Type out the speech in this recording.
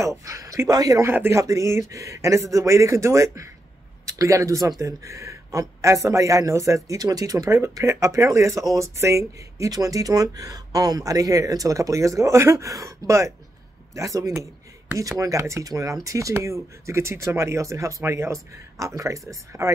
Help. People out here don't have the help they need, and this is the way they could do it. We got to do something. As somebody I know says, each one teach one. Apparently, that's an old saying, each one teach one. I didn't hear it until a couple of years ago, but that's what we need. Each one got to teach one, and I'm teaching you so you can teach somebody else and help somebody else out in crisis. All right.